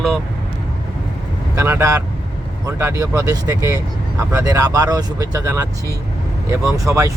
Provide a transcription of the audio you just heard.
কানাডার অন্টারিও প্রদেশ থেকে আপনাদের আবারও শুভেচ্ছা জানাচ্ছি এবং সবাই।